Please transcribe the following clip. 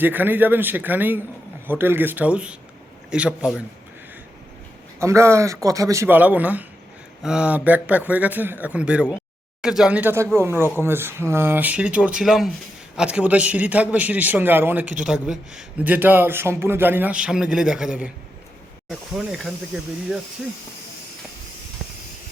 যেখানেই যাবেন সেখানেই hotel, guest house এইসব পাবেন। আমরা কথা বেশি বাড়াবো না, ব্যাকপ্যাক হয়ে গেছে, এখন বেরোবো। আজকের জার্নিটা থাকবে অন্য রকমের। সিঁড়ি চড়ছিলাম, আজকে বোধহয় সিঁড়ি থাকবে, সিঁড়ির সঙ্গে আরও অনেক কিছু থাকবে, যেটা সম্পূর্ণ জানি না, সামনে গেলেই দেখা যাবে। এখন এখান থেকে বেরিয়ে যাচ্ছি।